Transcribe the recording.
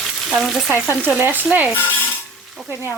তার মধ্যে সাইফান চলে আসলে ওকে নিয়ে।